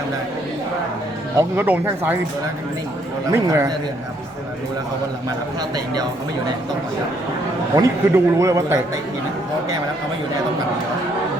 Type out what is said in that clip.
ได้ อ๋อคือเขาโดนแข้งซ้ายนี่ โดนแล้วนิ่งโดนแล้ว นิ่งเลย เทือนครับรู้แล้วเขาก็มารับถ้าเตะอย่างเดียวเขาไม่อยู่แน่ต้องต่อยครับ อ๋อนี่คือดูรู้เลยว่าเตะ เตะทีนึงเขาแก้มาแล้วเขาไม่อยู่แน่ต้องกลับอย่างเดียว